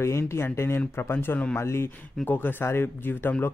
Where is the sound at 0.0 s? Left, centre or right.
Left.